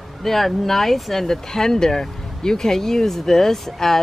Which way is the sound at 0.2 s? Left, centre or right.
Centre.